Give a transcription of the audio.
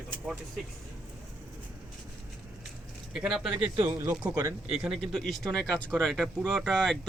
46। এখানে আপনাদেরকে একটু লক্ষ্য করেন, এখানে কিন্তু স্টোনের কাজ করা, এটা পুরোটা একদম।